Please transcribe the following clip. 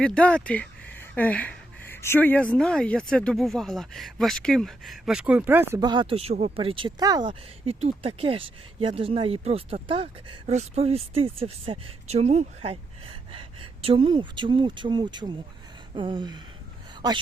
Розповідати, що я знаю, я це добувала важкою працею, багато чого перечитала. І тут таке ж, я должна їй просто так розповісти це все. Чому? Хай. Чому, чому, чому, чому? А